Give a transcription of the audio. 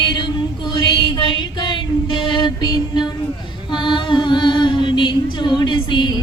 பெரும் குறைகள் கண்ட பின்னும் நெஞ்சோடு.